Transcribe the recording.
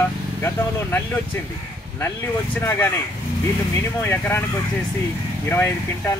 గతంలో నల్లి వచ్చింది. నల్లి వచ్చినా కానీ వీళ్ళు మినిమం ఎకరానికి వచ్చేసి 25 క్వింటాల.